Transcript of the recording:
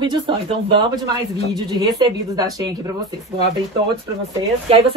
Vídeo só, então vamos de mais vídeo de recebidos da Shein aqui pra vocês. Vou abrir todos pra vocês. E aí vocês